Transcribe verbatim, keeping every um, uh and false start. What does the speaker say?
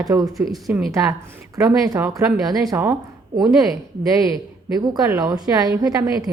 가져올 수 있습니다. 그러면서 그런 면에서 오늘, 내일 미국과 러시아의 회담에